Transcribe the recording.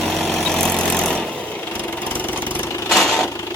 (no speech)